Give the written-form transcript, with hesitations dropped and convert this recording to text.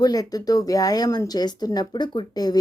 బరువులెత్తుతూ వ్యాయామం చేస్తున్నప్పుడు కుట్టేవి.